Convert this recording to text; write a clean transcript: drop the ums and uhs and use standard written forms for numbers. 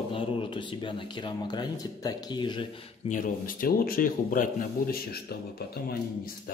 Обнаружат у себя на керамограните такие же неровности. Лучше их убрать на будущее, чтобы потом они не создавали.